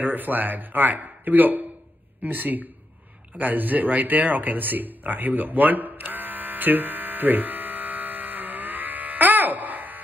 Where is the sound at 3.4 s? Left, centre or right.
Right.